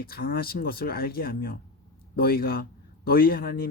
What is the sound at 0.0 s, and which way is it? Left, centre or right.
A man's voice, left.